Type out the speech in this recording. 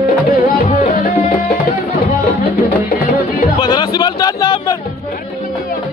Badara Simal daan na Ameth.